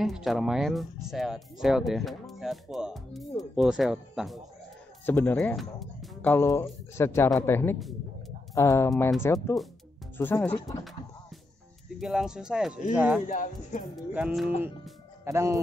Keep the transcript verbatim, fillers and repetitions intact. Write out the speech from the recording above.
Cara main Seot. Seot ya. Seot full. Full seot. Nah, sebenarnya kalau secara teknik uh, main seot tuh susah nggak sih? Dibilang susah ya susah. Kan kadang.